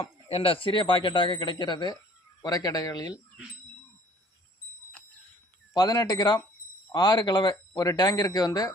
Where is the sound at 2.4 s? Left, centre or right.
Left.